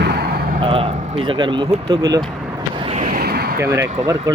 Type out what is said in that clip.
ওই জায়গার মুহূর্তগুলো ক্যামেরায় কভার।